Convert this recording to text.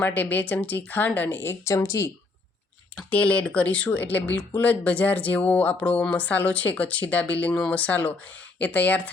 માટે 2 ચમચી ખાંડ અને 1 ચમચી તેલ એડ કરીશું, એટલે બિલકુલ જ બજાર જેવો આપણો મસાલો છે, કચ્છી દાબેલીનો મસાલો, એ તૈયાર.